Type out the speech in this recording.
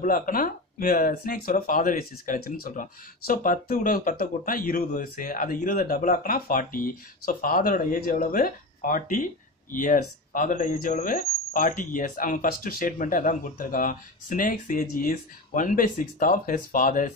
ஆக்குனா ஸ்னேக்ஸோட father age கிடைச்சுன்னு சொல்கிறோம். So 10 கூட 10 கூட்டினா 20 வயசு. அது 20 டபுள் ஆக்குனா 40. ஸோ ஃபாதரோட ஏஜ் எவ்வளவு? 40 இயர்ஸ். ஃபாதரோட ஏஜ் எவ்வளவு? 40 இயர்ஸ். அவன் ஃபர்ஸ்ட் ஸ்டேட்மெண்ட் அதான் கொடுத்துருக்கான். Snake's age is 1/6 of his father's.